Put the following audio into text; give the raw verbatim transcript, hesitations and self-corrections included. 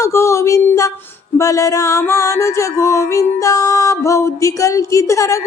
Govinda బలరామానుజ Govinda బౌద్ధి కల్కిధర.